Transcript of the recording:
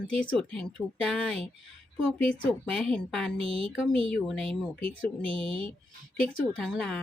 ที่สุดแห่งทุกข์ได้ พวกภิกษุแม้เห็นปานนี้ก็มีอยู่ในหมู่ภิกษุนี้ ภิกษุทั้งหลาย